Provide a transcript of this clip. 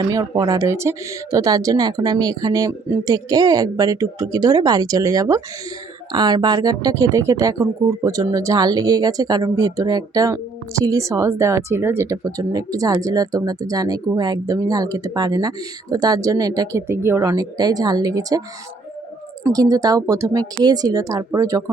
আমি ওর পড়া রয়েছে, তো তার জন্য এখন আমি এখানে থেকে একবারে টুকটুকি ধরে বাড়ি চলে যাব। আর বার্গারটা খেতে খেতে এখন কুর প্রচণ্ড ঝাল লেগে গেছে, কারণ ভেতরে একটা চিলি সস দেওয়া ছিল যেটা প্রচণ্ড একটু ঝাল ছিল। আর তোমরা তো জানোই কুহু একদমই ঝাল খেতে পারে না, তো তার জন্য এটা খেতে গিয়ে ওর অনেকটাই ঝাল লেগেছে। কিন্তু তাও প্রথমে খেয়েছিল, তারপরে যখন।